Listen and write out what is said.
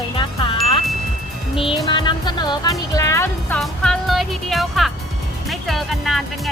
นะคะ มีมานำเสนอกันอีกแล้วถึง 2 คันเลยทีเดียวค่ะ ไม่เจอกันนานเป็นไง